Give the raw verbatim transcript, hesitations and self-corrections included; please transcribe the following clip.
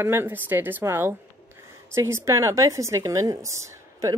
Memphis did as well. So he's blown out both his ligaments. But